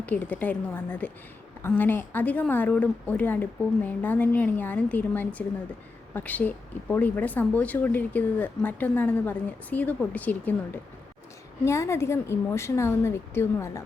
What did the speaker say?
എടുത്തിട്ടായിരുന്നു വന്നത്. അങ്ങനെ അധികം ആരോടും ഒരു അടുപ്പവും വേണ്ടാന്ന് തന്നെയാണ് ഞാനും തീരുമാനിച്ചിരുന്നത്. പക്ഷേ ഇപ്പോൾ ഇവിടെ സംഭവിച്ചു കൊണ്ടിരിക്കുന്നത് മറ്റൊന്നാണെന്ന് പറഞ്ഞ് സീതു പൊട്ടിച്ചിരിക്കുന്നുണ്ട്. ഞാനധികം ഇമോഷൻ ആവുന്ന വ്യക്തിയൊന്നുമല്ല.